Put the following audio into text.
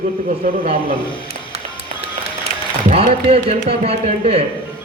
గుర్తుకొస్తాడు రాములన్న. Bharatiya Janata party అంటే